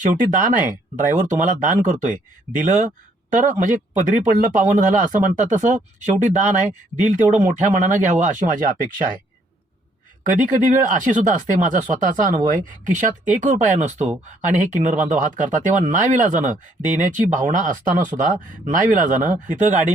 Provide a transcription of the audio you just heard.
शेवटी दान आहे, ड्रायव्हर तुम्हाला दान करतोय. दिलं तर म्हणजे पदरी पडलं पावन झालं असं म्हणतात, तसं शेवटी दान आहे. दिल तेवढं मोठ्या मनानं घ्यावं अशी माझी अपेक्षा आहे. कधी कधी वेळ अशी सुद्धा असते, माझा स्वतःचा अनुभव आहे, खिशात एक रुपया नसतो आणि हे किन्नर बांधव हात करतात, तेव्हा नाविलाजानं देण्याची भावना असताना सुद्धा नाविलाजानं तिथं गाडी.